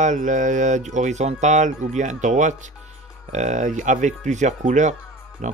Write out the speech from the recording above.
horizontale ou bien droite avec plusieurs couleurs. Donc.